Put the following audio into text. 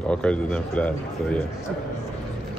All credit to them for that. So yeah.